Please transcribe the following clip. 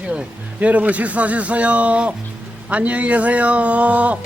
여러분 식사하셨어요? 안녕히 계세요.